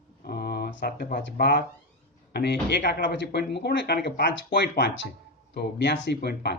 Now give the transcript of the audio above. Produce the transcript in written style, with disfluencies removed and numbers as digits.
7 ને 5 12, અને એક આંકડા પછી પોઈન્ટ મૂકવો ને, કારણ કે 5.5 છે, તો 82.5.